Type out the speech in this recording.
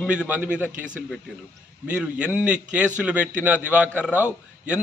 9 మంది మీద కేసులు పెట్టిండ్రు. మీరు ఎన్ని కేసులు పెట్టినా దివాకర్ రావు.